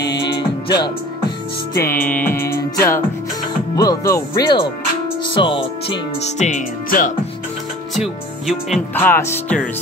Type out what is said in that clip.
Stand up, stand up. Will the real Saltine stand up to you imposters?